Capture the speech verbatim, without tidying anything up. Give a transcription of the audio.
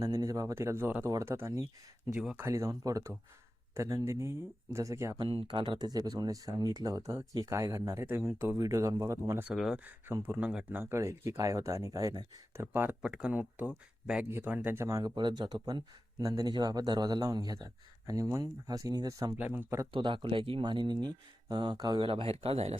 नंदिनीचे बाबा तिला जोरात ओढतात आणि जीवा खाली जाऊन पडतो. तर नंदिनी, जसं की आपण काल रात्रीच्या एपिसोडमध्ये सांगितलं होतं की काय घडणार आहे, तर मी तो व्हिडिओ जाऊन बघा, तुम्हाला सगळं संपूर्ण घटना कळेल की काय होतं आणि काय नाही. तर पार्थ पटकन उठतो, बॅग घेतो आणि त्यांच्या मागं पळत जातो, पण नंदिनीचे बाबा दरवाजा लावून घेतात आणि मग हा सीन इथं संपलाय. मग परत तो दाखवलाय की मानिनीनी काव्याला बाहेर का जायला.